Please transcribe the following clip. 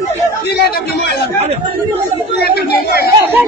Li ngay def ni mooy lan? Li ngay def ni mooy lan?